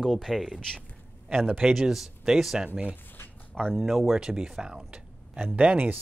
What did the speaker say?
Page, and the pages they sent me are nowhere to be found. And then he